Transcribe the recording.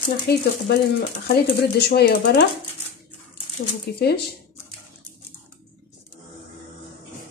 نحيته قبل، خليته برد شوية برا. شوفوا كيفاش.